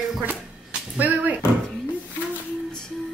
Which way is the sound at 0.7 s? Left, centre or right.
Right.